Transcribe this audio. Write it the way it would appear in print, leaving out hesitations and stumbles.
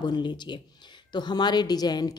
बुन लीजिए। तो हमारे डिजाइन।